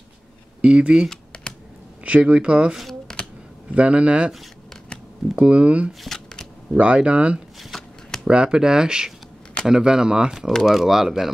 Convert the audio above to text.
Eevee, Jigglypuff, Venonat, Gloom, Rhydon, Rapidash, and a Venomoth. Oh, I have a lot of Venomoth.